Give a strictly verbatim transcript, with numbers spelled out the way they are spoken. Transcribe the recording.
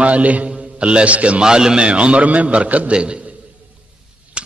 अल्लाह इसके माल में, उम्र में बरकत दे दे।